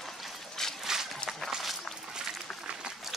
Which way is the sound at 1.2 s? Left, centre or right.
Left.